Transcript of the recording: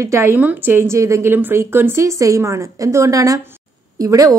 ടൈമും ചേഞ്ച് ചെയ്തെങ്കിലും frequency same ആണ്. എന്തുകൊണ്ടാണ്? ഇവിടെ